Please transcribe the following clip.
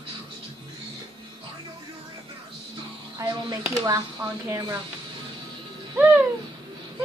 I will make you laugh on camera. Woo!